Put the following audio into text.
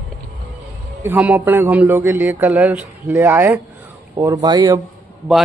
हम अपने गमलों के लिए कलर ले आए और भाई अब।